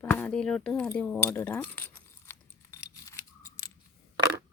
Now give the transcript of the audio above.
അപ്പോൾ അടിയിലോട്ട് ആദ്യം ഓടിടാം.